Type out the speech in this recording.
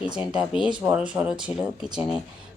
কিচেনটা বেশ বড় সড়ো ছিল। কিচেনে।